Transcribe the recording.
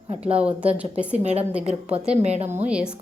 అట్లా వద్దని చెప్పేసి మేడం దగ్గరికి పోతే మేడము.